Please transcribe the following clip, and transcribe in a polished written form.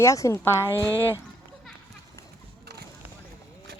ขึ้นไป